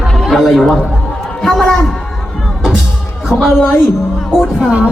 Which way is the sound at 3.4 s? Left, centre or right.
Centre.